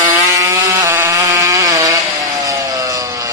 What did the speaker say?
(no speech)